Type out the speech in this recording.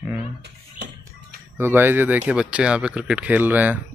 तो गाइस ये देखिए बच्चे यहाँ पे क्रिकेट खेल रहे हैं।